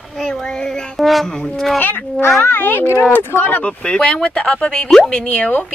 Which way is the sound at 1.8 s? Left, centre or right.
Left.